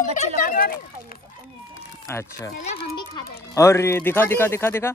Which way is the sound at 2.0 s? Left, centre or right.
Centre.